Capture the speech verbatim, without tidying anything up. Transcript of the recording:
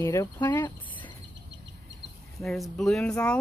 Tomato plants. There's blooms all